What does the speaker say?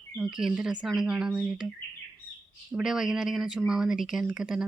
നോക്കി എന്ത് രസമാണ് കാണാൻ വേണ്ടിയിട്ട്. ഇവിടെ വൈകുന്നേരം ഇങ്ങനെ ചുമ്മാ വന്നിരിക്കാനൊക്കെ തന്നെ.